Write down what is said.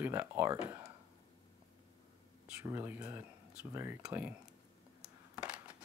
Look at that art. It's really good. It's very clean.